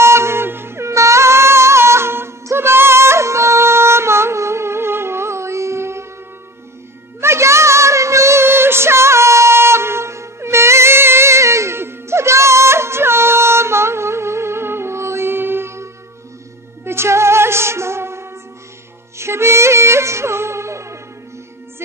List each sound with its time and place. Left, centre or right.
0.0 s music: right
7.2 s music: right